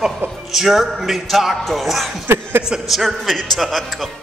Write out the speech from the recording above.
Jerk me taco. It's a jerk meat taco.